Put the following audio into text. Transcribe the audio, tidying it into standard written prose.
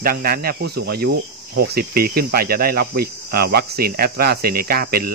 ดังนั้นเนี่ยผู้สูงอายุ 60 ปีขึ้นไปจะได้รับ วัคซีนแอสตราเซเนกาเป็น